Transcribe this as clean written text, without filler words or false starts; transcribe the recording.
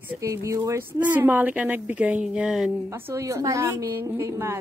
Kay viewers na. Si Malik ang nagbigay niyan. Pasuyo namin kay Malik.